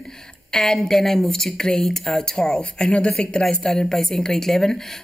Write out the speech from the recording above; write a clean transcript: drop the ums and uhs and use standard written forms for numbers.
And then I moved to grade 12. I know the fact that I started by saying grade 11,